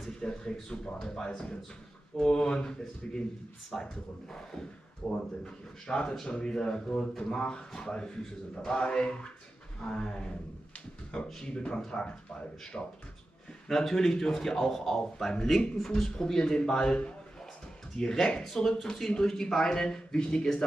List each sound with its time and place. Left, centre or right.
0.2 s a man's voice: left
5.4 s speech: left
11.4 s speech: left
13.7 s a man's voice: centre
18.0 s a man's voice: centre